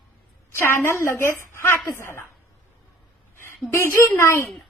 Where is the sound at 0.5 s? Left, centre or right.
Left.